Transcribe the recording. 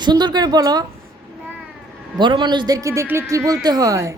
সুন্দর করে বলো। বড় মানুষদেরকে দেখলে কি বলতে হয়?